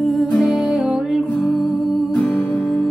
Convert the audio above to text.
내 얼굴.